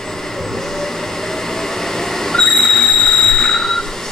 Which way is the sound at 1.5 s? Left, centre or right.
Centre.